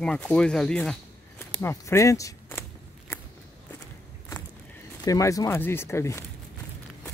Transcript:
Uma coisa ali na frente. Tem mais umas iscas ali.